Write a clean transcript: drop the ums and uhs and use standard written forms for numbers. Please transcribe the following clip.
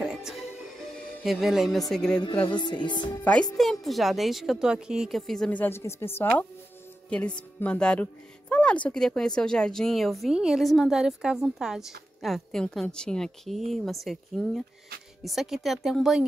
Revelei meu segredo pra vocês. Faz tempo já, desde que eu tô aqui, que eu fiz amizade com esse pessoal, que eles mandaram, falaram se eu queria conhecer o jardim, eu vim, e eles mandaram eu ficar à vontade. Ah, tem um cantinho aqui, uma cerquinha. Isso aqui tem até um banheiro.